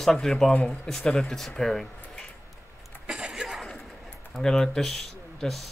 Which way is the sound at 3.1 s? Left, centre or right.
Centre.